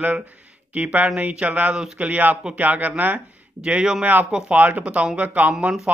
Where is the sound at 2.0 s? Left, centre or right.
Right.